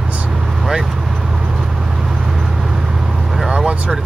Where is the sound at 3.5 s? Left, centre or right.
Centre.